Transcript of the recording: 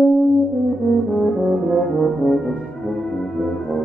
(no speech)